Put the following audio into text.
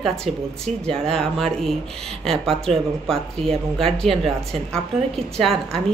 কাছে বলছি, যারা আমার এই পাত্র এবং পাত্রী এবং গার্জিয়ানরা আছেন, আপনারা কি চান আমি